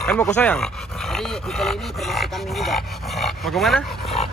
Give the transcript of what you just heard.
Kan mau soyang? Jadi Ipel ini termasuk kambing juga. Mau ke mana?